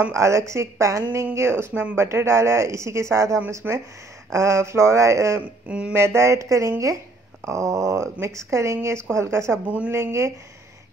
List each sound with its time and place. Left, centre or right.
0.1 s speech: right
1.3 s speech: right
5.4 s a sound: centre
5.9 s speech: right